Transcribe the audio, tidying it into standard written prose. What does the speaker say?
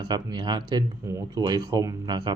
ครับนี่ฮะเส้นหูสวยคมนะครับ